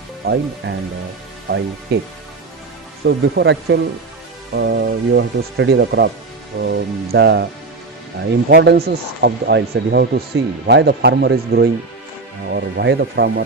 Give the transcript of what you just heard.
oil and oil cake. So before actual we have to study the crop, the importances of the oil seed. You have to see why the farmer is growing or why the farmer